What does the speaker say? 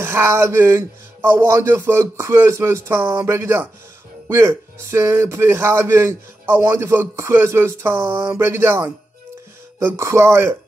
Having a wonderful Christmas time. Break it down. We're simply having a wonderful Christmas time. Break it down. The choir.